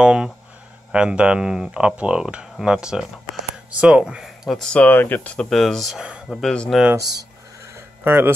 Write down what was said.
And then upload, and that's it. So let's get to the business. Alright, this